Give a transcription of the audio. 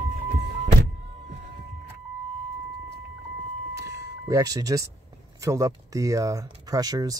We actually just filled up the pressures.